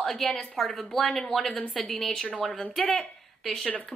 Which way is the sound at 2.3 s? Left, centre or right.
Centre.